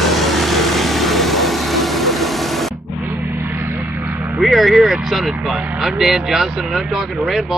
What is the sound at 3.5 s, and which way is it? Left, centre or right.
Vehicle, right.